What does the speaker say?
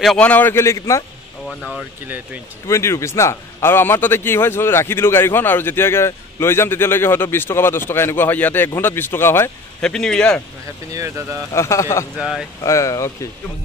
1 our के लिए कितना? 1 आवर के लिए 20। 20 rupees না? আৰু আমাৰ তাতে কি হয়, ৰাখি দিলোঁ গাড়ীখন আৰু যেতিয়াকৈ লৈ যাম তেতিয়ালৈকে হয়তো 20 টকা বা 10 টকা এনেকুৱা হয়। ইয়াতে এক ঘণ্টাত 20 টকা হয়। Happy New Year. Happy New Year, দাদা। Enjoy. Okay.